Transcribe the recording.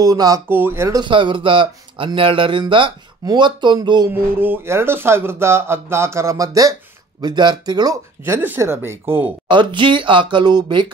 4/2012ರಿಂದ 31/3/2014ರ ಮಧ್ಯೆ ವಿದ್ಯಾರ್ಥಿಗಳು ಜನಿಸಿರಬೇಕು. ಅರ್ಜಿ ಹಾಕಲು.